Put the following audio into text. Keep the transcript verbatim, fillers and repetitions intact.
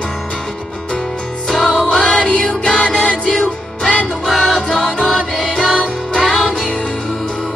So what are you gonna do when the world don't orbit around you?